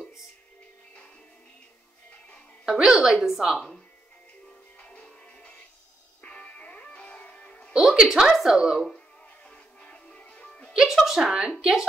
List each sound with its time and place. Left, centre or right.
2.6 s a woman's voice: centre
4.7 s music: left
7.7 s a woman's voice: centre
9.5 s music: centre
10.7 s a woman's voice: centre